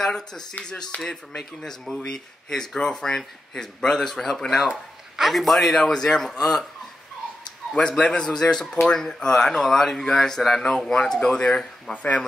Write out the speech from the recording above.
Shout out to Cesar Sid for making this movie, his girlfriend, his brothers for helping out. Everybody that was there, my aunt, Wes Blevins was there supporting. I know a lot of you guys that I know wanted to go there. My family.